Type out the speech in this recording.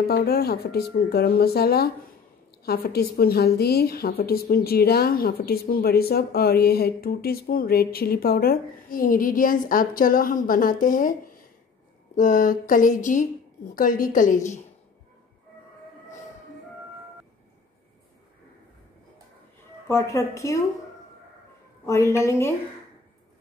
Powder, half a teaspoon garam masala, half a teaspoon हल्दी, half a teaspoon जीरा, half a teaspoon बड़ी सौंफ और ये है 2 teaspoon red chilli powder. Ingredients. अब चलो हम बनाते हैं कलेजी, कल्डी कलेजी। पॉट रखी हूँ, ऑयल डालेंगे।